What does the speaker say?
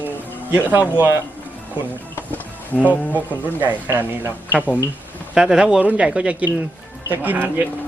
เยอะเท่าวัวขุน พวกวัวขุนรุ่นใหญ่ขนาดนี้แล้ว ครับผมแต่ถ้าวัวรุ่นใหญ่ก็จะกิน จะกิน อาหารเยอะ